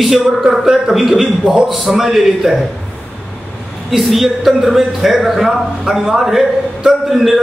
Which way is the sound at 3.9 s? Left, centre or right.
Centre.